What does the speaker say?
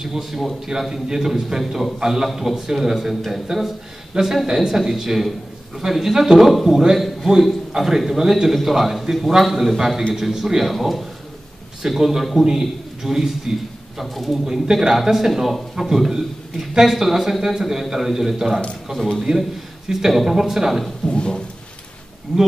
Ci fossimo tirati indietro rispetto all'attuazione della sentenza. La sentenza dice: lo fa il legislatore oppure voi avrete una legge elettorale depurata delle parti che censuriamo, secondo alcuni giuristi va comunque integrata, se no proprio il testo della sentenza diventa la legge elettorale. Cosa vuol dire? Sistema proporzionale puro.